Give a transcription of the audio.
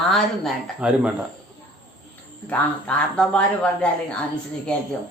ആരും വേണ്ട. ആരും വേണ്ട. കാരണവന്മാർ പറഞ്ഞാലും അനുസരിക്കാച്ചും.